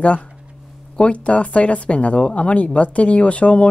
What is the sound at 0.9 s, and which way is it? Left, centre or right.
Speech, left.